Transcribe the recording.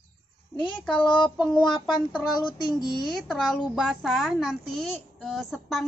Nih kalau penguapan terlalu tinggi, terlalu basah, nanti setang.